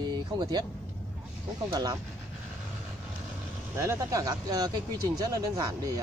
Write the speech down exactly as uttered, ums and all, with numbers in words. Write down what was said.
Không cần thiết, cũng không cần lắm. Đấy là tất cả các cái quy trình rất là đơn giản để.